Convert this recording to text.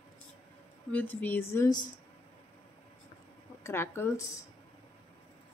With wheezes, crackles.